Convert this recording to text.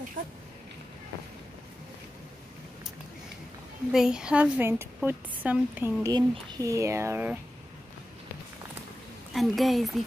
They haven't put something in here. And guys, if